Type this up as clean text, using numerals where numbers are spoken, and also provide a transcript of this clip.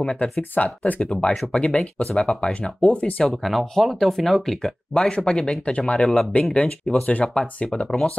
Comentário fixado. Tá escrito Baixa o PagBank, você vai para a página oficial do canal, rola até o final e clica Baixa o PagBank, tá de amarelo lá bem grande e você já participa da promoção.